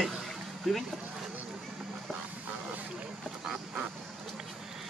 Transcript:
គឺវិញ។